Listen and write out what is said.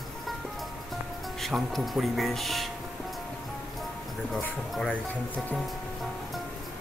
শান্ত পরিবেশ, দর্শন করা এখান থেকে।